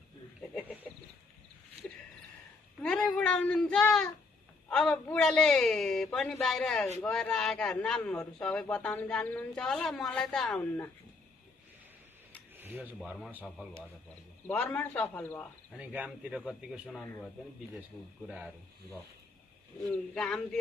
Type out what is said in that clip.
मेरै बुढा हुनुहुन्छ। अब बुढाले पनि बाहिर गएर आएका नामहरू सबै बताउन जान्नुहुन्छ होला, मलाई त आउन्न। भ्रमण सफल भयो त प्रभु? भ्रमण सफल भयो। अनि गामतिर कतिको सुनाउनु भयो त नि विदेशको कुराहरू गफ? गामतिर।